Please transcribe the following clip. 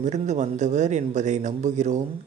வந்தவர் என்பதை நம்புகிறோம்.